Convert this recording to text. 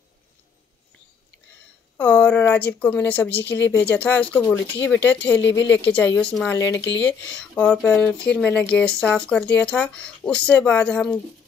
और राजीव को मैंने सब्जी के लिए भेजा था, उसको बोली थी बेटे थैली भी लेके जाइए सामान लेने के लिए। और फिर मैंने गैस साफ़ कर दिया था। उससे बाद हम।